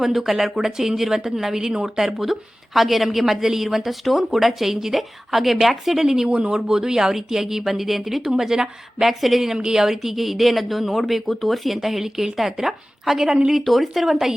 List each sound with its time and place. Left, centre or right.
0.0 s a woman's voice: centre
6.2 s speech: right; by 8.3 s centre
8.3 s speech: centre
9.0 s a woman's voice: centre
9.6 s a woman's voice: centre